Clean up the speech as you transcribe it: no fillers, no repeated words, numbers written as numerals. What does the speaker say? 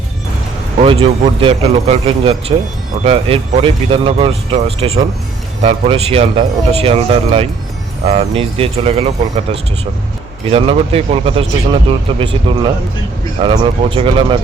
ওই যে উপর দিয়ে একটা লোকাল ট্রেন যাচ্ছে, ওটা এরপরে বিধাননগর স্টেশন, তারপরে শিয়ালদা, ওটা শিয়ালদার লাইন। আর নিচ দিয়ে চলে গেল কলকাতা স্টেশন। বিধাননগর থেকে কলকাতা স্টেশনের দূরত্ব বেশি দূর না। আর আমরা পৌঁছে গেলাম।